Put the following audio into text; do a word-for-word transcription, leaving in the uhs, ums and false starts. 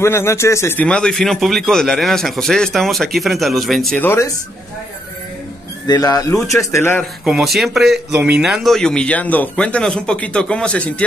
Buenas noches, estimado y fino público de la Arena San José. Estamos aquí frente a los vencedores de la lucha estelar, como siempre, dominando y humillando. Cuéntanos un poquito cómo se sintieron.